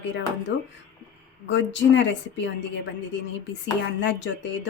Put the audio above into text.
ಒಂದು ಗೊಜ್ಜಿನ ರೆಸಿಪಿಯೊಂದಿಗೆ ಬಂದಿದ್ದೀನಿ. ಬಿಸಿ ಅನ್ನದ ಜೊತೆ.